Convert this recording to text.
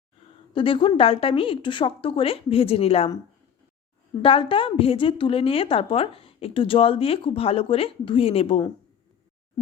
তো দেখুন, ডালটা আমি একটু শক্ত করে ভেজে নিলাম। ডালটা ভেজে তুলে নিয়ে তারপর একটু জল দিয়ে খুব ভালো করে ধুয়ে নেব।